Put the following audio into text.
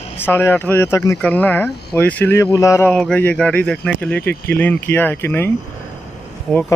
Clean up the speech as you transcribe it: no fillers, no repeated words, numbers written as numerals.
8:30 बजे तक निकलना है। वो इसीलिए बुला रहा होगा ये गाड़ी देखने के लिए कि क्लीन किया है कि नहीं। वो।